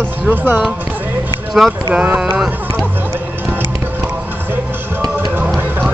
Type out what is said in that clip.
C'est toujours ça, hein. Schlotz, là.